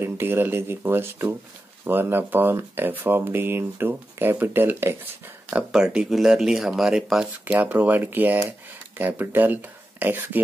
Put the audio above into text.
Integral is equals to 1 upon f of d into capital X. अब particularly हमारे पास क्या provide किया है, कैपिटल एक्स की।